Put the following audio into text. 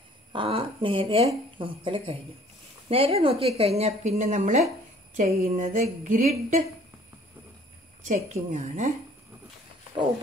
ആ നേരെ നോക്കൽ കഴിഞ്ഞു. നേരെ നോക്കിക്കഴിഞ്ഞാൽ പിന്നെ നമ്മൾ ചെയ്യുന്നത് ഗ്രിഡ് ചെക്കിംഗ് ആണ്. അപ്പോൾ.